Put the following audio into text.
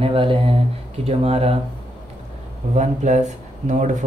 वाले हैं कि जो हमारा OnePlus Nord।